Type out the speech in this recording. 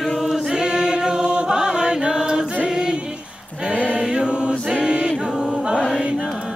Ziļu vainadziņi, teju ziļu vainadziņi.